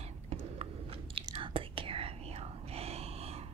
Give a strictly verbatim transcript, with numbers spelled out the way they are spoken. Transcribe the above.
I'll take care of you, okay?